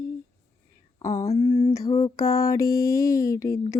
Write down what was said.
অন্ধকারের।